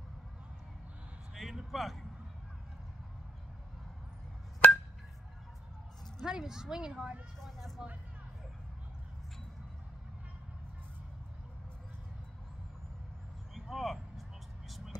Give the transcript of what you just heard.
Stay in the pocket. I'm not even swinging hard, it's going that far. Swing hard. You're supposed to be swinging.